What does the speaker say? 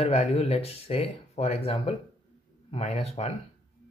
Value, let's say for example -1.